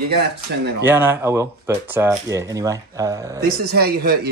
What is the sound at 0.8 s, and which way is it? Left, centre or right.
Speech, centre.